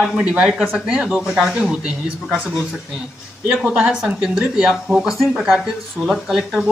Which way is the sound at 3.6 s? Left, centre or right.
Centre.